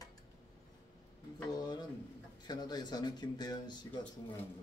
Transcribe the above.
이거는 캐나다에 사는 김대현 씨가 주문한.